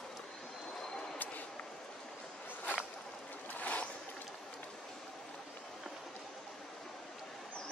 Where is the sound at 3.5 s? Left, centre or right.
Left.